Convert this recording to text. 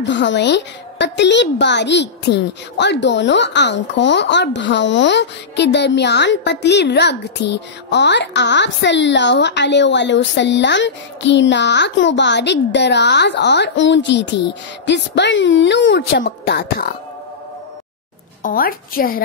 भवें पतली बारीक थीं और दोनों आंखों और भौहों के दरमियान पतली रग थी और आप सल्लल्लाहु अलैहि वसल्लम की नाक मुबारक दराज और ऊंची थी जिस पर नूर चमकता था और चेहरा।